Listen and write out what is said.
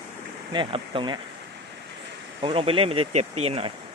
เนี่ยครับ ตรงเนี้ย ผมลงไปเล่นมันจะเจ็บตีนหน่อย